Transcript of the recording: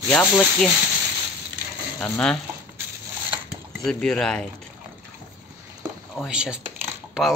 Яблоки она забирает. Ой, сейчас.